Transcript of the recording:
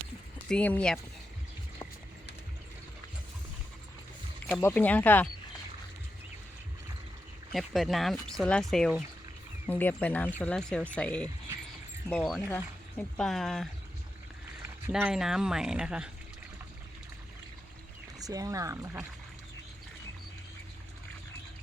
สีเงียบๆ กะบ่เป็นหยังค่ะ เนี่ยเปิดน้ำโซลาร์เซลล์ น้องเดียเปิดน้ำโซลาร์เซลล์ใส่บ่อนะคะ ให้ปลาได้น้ำใหม่นะคะ เสียงน้ำนะคะ